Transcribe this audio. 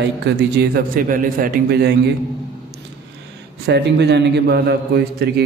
Like कर दीजिए। सबसे पहले सेटिंग पे जाएंगे। सेटिंग पे जाने के बाद आपको इस तरीके।